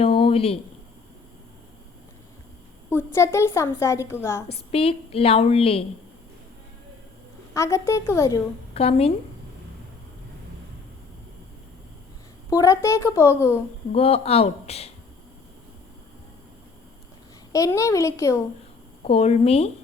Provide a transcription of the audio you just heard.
Slowly. ഉച്ചത്തിൽ സംസാരിക്കുക. Speak loudly. അകത്തേക്ക് വരൂ. Come in. പുറത്തേക്ക് പോകൂ. Go out. എന്നെ വിളിക്കൂ. Call me.